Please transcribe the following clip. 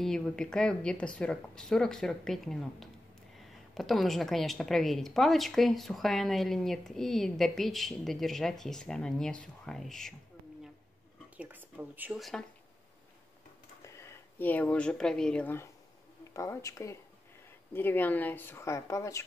И выпекаю где-то 40-45 минут. Потом нужно, конечно, проверить палочкой, сухая она или нет, и допечь, додержать, если она не сухая еще. У меня кекс получился. Я его уже проверила палочкой деревянной, сухая палочка.